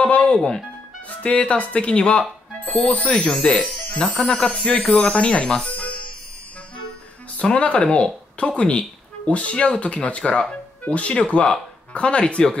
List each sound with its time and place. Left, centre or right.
0.0 s music: left
1.0 s speech: left
3.4 s speech: centre
4.3 s speech: left
7.4 s speech: left